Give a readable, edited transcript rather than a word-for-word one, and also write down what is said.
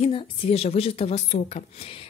Свежевыжатого сока.